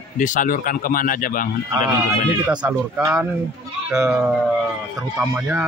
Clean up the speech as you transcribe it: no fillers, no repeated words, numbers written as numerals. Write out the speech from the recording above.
Disalurkan kemana aja Bang? Ini kita salurkan ke terutamanya.